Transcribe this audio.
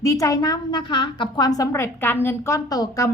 ดีใจนำนะคะ กับความสำเร็จการเงินก้อนโตกำ